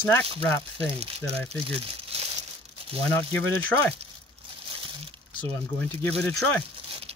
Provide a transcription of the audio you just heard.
Snack wrap thing that I figured, why not give it a try? So I'm going to give it a try.